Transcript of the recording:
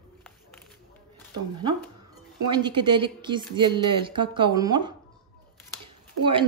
نحطهم هنا. وعندي كذلك كيس ديال الكاكاو المر. وعندي.